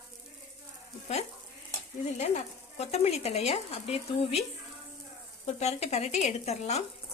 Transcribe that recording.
இப்போ இதில் நான் கொத்தமல்லி தலையை அப்படியே தூவி ஒரு பெரட்டி பெரட்டி எடுத்துடலாம்.